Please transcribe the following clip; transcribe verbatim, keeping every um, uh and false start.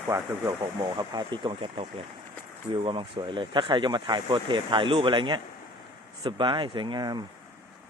กว่าเกือบเกือบหกโมงครับพระอาทิตย์กำลังจะตกเลย วิวกำลังสวยเลย ถ้าใครจะมาถ่าย portrait ถ่ายรูปอะไรเงี้ย สบายสวยงาม